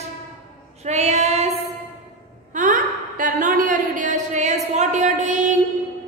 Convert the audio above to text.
Shreyas, huh? Turn on your video. Shreyas, what you are doing?